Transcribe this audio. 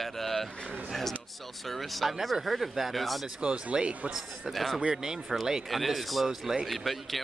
That has no cell service. So I've never heard of that undisclosed lake. That's a weird name for a lake. Undisclosed Lake. You bet you can't.